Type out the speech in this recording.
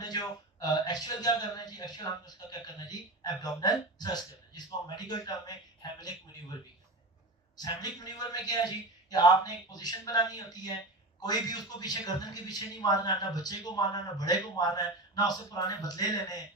जो एक्चुअल क्या करना है जी, एक्चुअल हमने उसका क्या करना है जी, एब्डोमिनल थ्रस्ट करना है, जिसको हम मेडिकल टर्म में हेमलिक मैन्यूवर भी कहते हैं। हेमलिक मैन्यूवर में क्या है जी कि आपने एक पोजीशन बनानी होती है, कोई भी उसको पीछे गर्दन के पीछे नहीं मारना, ना बच्चे को मारना, ना बड़े को मारना है, ना उससे पुराने बदले लेने हैं।